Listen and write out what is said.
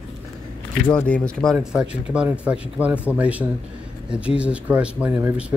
Keep going, demons. Come out infection. Come out infection. Come out inflammation. In Jesus Christ's mighty name, every spirit.